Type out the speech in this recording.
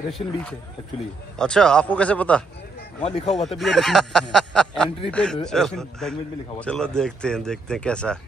Russian बीच है actually. अच्छा, आपको कैसे पता? वहाँ लिखा हुआ था भैया, रशियन एंट्री पे रशियन लैंग्वेज में लिखा हुआ था। चलो देखते हैं कैसा है।